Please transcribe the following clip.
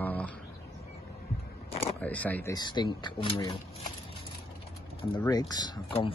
Are, like I say, they stink unreal. And the rigs I've gone